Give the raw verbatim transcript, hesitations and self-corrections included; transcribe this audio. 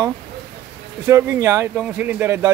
Serving niya, itong cylinder head.